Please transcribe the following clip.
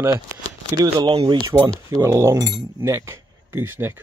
You can do with a long reach one, you want a long neck, gooseneck.